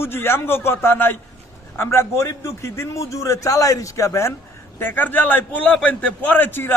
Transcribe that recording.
বুঝি আমগো কথা নাই। আমরা গরিব দুঃখী দিন মজুরে চালাই রিক্সা ভ্যান, টেকার জ্বালায় পোলা পাইতে পরে চিরা।